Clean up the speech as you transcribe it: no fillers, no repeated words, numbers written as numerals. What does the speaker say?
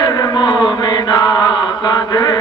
মোমেনা কাঁদে।